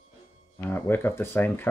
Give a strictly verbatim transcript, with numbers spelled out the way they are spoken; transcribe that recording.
Uh, work off the same